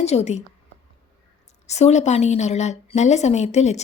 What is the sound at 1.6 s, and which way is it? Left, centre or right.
A woman's voice, left.